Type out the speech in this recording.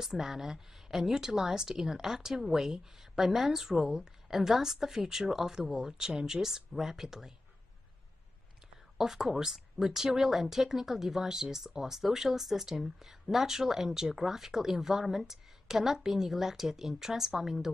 Manner and utilized in an active way by man's role, and thus the future of the world changes rapidly. Of course, material and technical devices or social system, natural and geographical environment cannot be neglected in transforming the